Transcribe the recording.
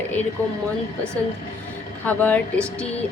এরকম মন পছন্দ খাবার, টেস্টি।